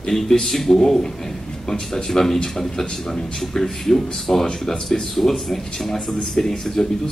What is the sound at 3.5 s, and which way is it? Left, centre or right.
Speech, centre.